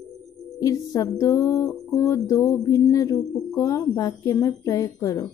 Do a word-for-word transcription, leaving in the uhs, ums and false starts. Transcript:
इस शब्दों को दो भिन्न रूप का वाक्य में प्रयोग करो।